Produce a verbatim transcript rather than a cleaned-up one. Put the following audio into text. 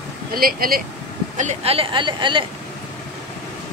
Ali, ali, ali, ali, ali, ali.